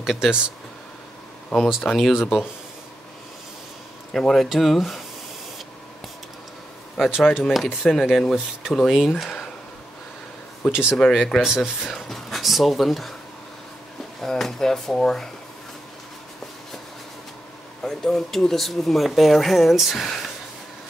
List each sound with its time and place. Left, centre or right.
0.0 s speech: centre
1.5 s speech: centre
4.1 s speech: centre
7.0 s speech: centre
10.7 s speech: centre
11.9 s speech: centre
14.2 s speech: centre
17.8 s speech: centre